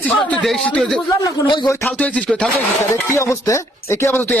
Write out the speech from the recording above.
তুই দেখিস তুই বুঝলাম না কোনো। ওই থাল তুই কই, থাল তুই কি অবস্থা, এ কি অবস্থা তুই?